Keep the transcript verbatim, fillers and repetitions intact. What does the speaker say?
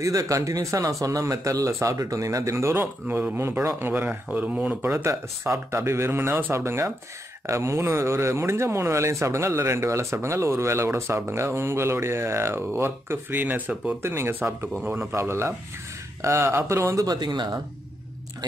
இதை கண்டினியூஸாக நான் சொன்ன மெத்தடில் சாப்பிட்டுட்டு வந்தீங்கன்னா தினந்தோறும் ஒரு மூணு பழம், இங்க பாருங்க, ஒரு மூணு பழத்தை சாப்பிட்டு அப்படியே வெறுமனேவா சாப்பிடுங்க. மூணு ஒரு முடிஞ்சால் மூணு வேளையும் சாப்பிடுங்க, இல்லை ரெண்டு வேளை சாப்பிடுங்க, இல்லை ஒரு வேளை கூட சாப்பிடுங்க. உங்களுடைய ஒர்க்கு ஃப்ரீனஸை பொறுத்து நீங்கள் சாப்பிட்டுக்கோங்க, ஒன்றும் ப்ராப்ளம் இல்லை. அப்புறம் வந்து பார்த்தீங்கன்னா.